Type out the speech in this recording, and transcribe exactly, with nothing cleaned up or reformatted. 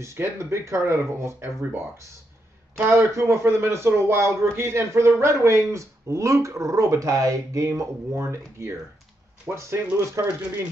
He's getting the big card out of almost every box. Tyler Kuma for the Minnesota Wild rookies, and for the Red Wings, Luc Robitaille, game-worn gear. What Saint Louis card is gonna be in